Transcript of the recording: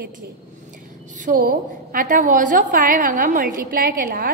घेतली. सो आतां हो जो 5 हांगा मल्टिप्लाय केला.